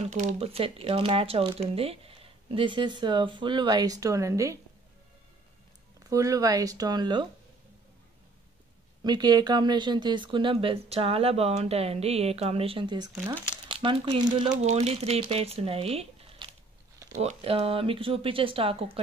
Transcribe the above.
మనకు set match అవుతుంది. This is full white stone అండి. ఫుల్ వైట్ స్టోన్లో మీకు ఏ కాంబినేషన్ తీసుకున్నా బెస్ట్, చాలా బాగుంటాయండి. ఏ కాంబినేషన్ తీసుకున్నా మనకు ఇందులో ఓన్లీ 3 పేర్స్ ఉన్నాయి. మీకు చూపించే స్టాక్ ఒక్క.